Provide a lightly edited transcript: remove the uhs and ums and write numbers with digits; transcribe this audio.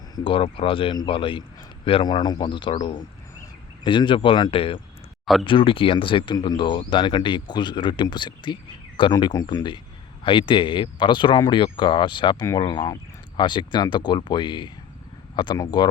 ఘోర పరాజయం పాలై వీరమరణం పొందుతాడు. నిజం చెప్పాలంటే అర్జునుడికి ఎంత శక్తి ఉంటుందో దానికంటే ఎక్కువ రెట్టింపు శక్తి కర్ణుడికి ఉంటుంది. అయితే పరశురాముడి యొక్క శాపం వలన ఆ శక్తిని అంతా కోల్పోయి అతను ఘోర.